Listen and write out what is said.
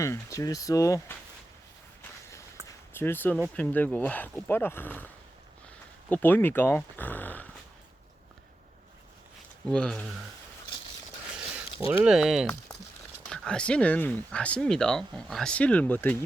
질소 높이면 되고. 와, 꽃 봐라. 꽃 보입니까? 와, 원래 아시는 아십니다. 아시를 뭐 더.